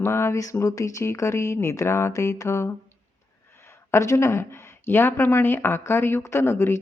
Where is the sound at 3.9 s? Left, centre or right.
Left.